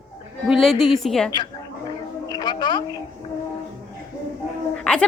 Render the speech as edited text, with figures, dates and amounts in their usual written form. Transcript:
ভুলে দিয়ে গেছি গা। কত? আচ্ছা।